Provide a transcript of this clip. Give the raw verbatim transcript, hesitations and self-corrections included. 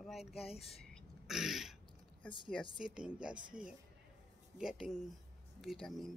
Right guys, as you are sitting just here getting vitamin.